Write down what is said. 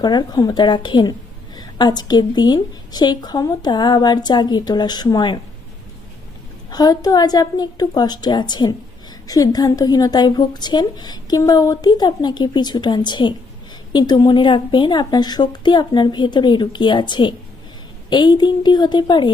করার ক্ষমতা রাখেন। আজকের দিন সেই ক্ষমতা আবার জাগিয়ে তোলার সময়। হয়তো আজ আপনি একটু কষ্টে আছেন, সিদ্ধান্তহীনতায় ভুগছেন কিংবা অতীত আপনাকে পিছু টানছে, কিন্তু মনে রাখবেন, আপনার শক্তি আপনার ভেতরেই লুকিয়ে আছে। এই দিনটি হতে পারে।